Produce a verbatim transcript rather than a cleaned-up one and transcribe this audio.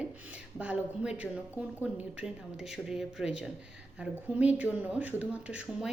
ভালো ঘুমের জন্য কোন কোন নিউট্রিয়েন্ট আমাদের শরীরে প্রয়োজন, আর ঘুমের জন্য শুধুমাত্র সময়।